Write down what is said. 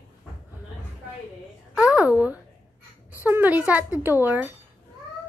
Oh, somebody's at the door.